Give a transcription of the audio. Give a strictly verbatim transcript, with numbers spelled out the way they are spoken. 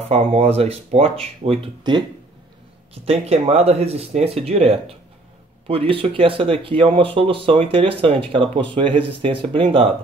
A famosa Spot oito T, que tem queimada resistência direto. Por isso que essa daqui é uma solução interessante, que ela possui a resistência blindada.